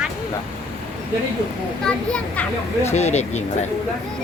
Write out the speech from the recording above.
เหรอ ตอนเที่ยงกลับ ชื่อเด็กหญิงอะไร ชื่อ